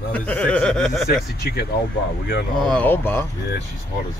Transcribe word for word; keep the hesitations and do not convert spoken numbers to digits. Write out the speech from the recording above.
No, there's a sexy, there's a sexy chick at Old Bar. We're going to Old Oh, Old Bar. Yeah, she's hot as